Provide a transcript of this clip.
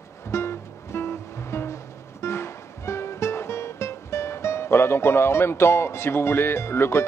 Voilà, donc on a en même temps, si vous voulez, le côté